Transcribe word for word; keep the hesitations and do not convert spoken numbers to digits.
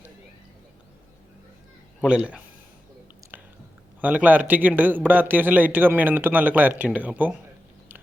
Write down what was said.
പൊളിയല്ലേ? നല്ല ക്ലാരിറ്റി ഒക്കെ ഉണ്ട്. ഇവിടെ അത്യാവശ്യം ലൈറ്റ് കമ്മിയാണ്, എന്നിട്ട് നല്ല ക്ലാരിറ്റി ഉണ്ട്. അപ്പോൾ.